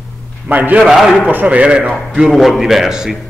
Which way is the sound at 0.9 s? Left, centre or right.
Centre.